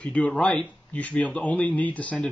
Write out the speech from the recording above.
If you do it right, you should be able to only need to send